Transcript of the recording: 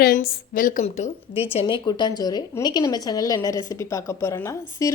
Friends, welcome to the Chennai Kootanchoru. இன்றைக்கி நம்ம சேனலில் என்ன ரெசிபி பார்க்க போகிறோன்னா, சிறு